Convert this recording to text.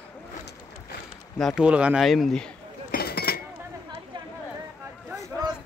دا ټول غنایم دي.